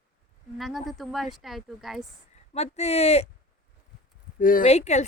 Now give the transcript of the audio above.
ನಂಗಂತೂ ತುಂಬ ಇಷ್ಟ ಆಯಿತು ಗೈಸ್. ಮತ್ತೆ ವೆಹಿಕಲ್ಸ್.